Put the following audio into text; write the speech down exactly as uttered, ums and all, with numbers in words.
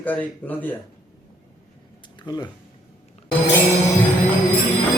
আধিকারিক, নদিয়া। হলো।